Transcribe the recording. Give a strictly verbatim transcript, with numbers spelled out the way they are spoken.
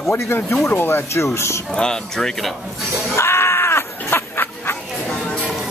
What are you gonna do with all that juice? I'm drinking it. Ah!